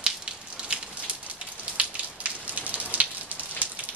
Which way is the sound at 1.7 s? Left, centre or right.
Right.